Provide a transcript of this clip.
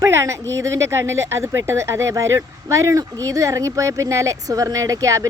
അപ്പോഴാണ് ഗീതുവിന്റെ കണ്ണിൽ അത് പെട്ടത്. അതെ, വരുണും ഗീതു ഇറങ്ങിപ്പോയ പിന്നാലെ സുവർണയുടെ ക്യാബിൻ.